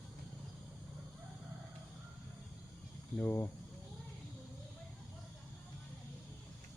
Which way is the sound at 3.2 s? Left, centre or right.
Left.